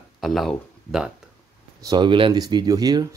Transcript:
allow that. So I will end this video here.